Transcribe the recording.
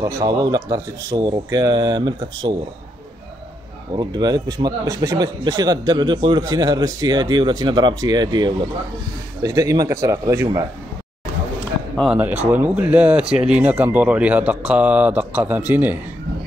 الخاوه، ولا قدرتي تصوروا كامل كتصور، ورد بالك باش ما باش غدا بعدو يقولوا لك تينا هرستي هادي ولا تينا ضربتي هادي ولا، باش دائما كتراقب. اجيو معاه. أنا الاخوان وبلاتي علينا كندوروا عليها دقه دقه، فهمتيني.